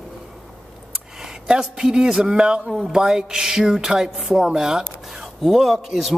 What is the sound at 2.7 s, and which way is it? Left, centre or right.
Speech, centre.